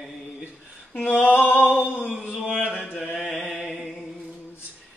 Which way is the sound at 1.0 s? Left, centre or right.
Left.